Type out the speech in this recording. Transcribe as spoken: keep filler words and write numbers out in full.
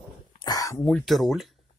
Мультируль.